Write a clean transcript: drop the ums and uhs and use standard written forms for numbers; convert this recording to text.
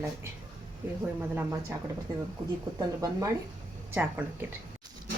ಈಗ ಹೋಗಿ ಮೊದಲು ಅಮ್ಮ ಚಾ ಕೊಟ್ಟು ಬರ್ತೀನಿ. ಅದು ಕುದಿ ಕೂತಂದ್ರೆ ಬಂದ್ ಮಾಡಿ ಚಾ ಹಾಕೊಂಡು ಹೋಗ್ತೀನಿ.